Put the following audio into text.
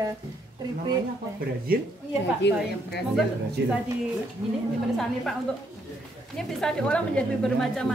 Keripik. Namanya apa? Brazil? Iya Pak, baik. Monggo bisa di ini dipersani Pak, untuk ini bisa diolah menjadi bermacam.